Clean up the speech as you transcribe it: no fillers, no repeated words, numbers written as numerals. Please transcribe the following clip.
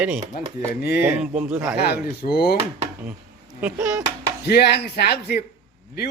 นี่ มันเสียนี้ ผมสุดท้าย ราคามันสิสูง เพียง 30 ดิ